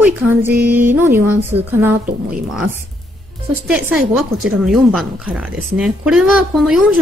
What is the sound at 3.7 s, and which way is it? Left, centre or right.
Speech, centre.